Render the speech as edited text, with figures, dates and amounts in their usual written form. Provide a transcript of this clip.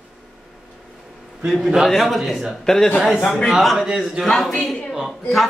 Filipino. क्या बोलते हैं? तेरे जैसा। आपका जैसा जो काफी।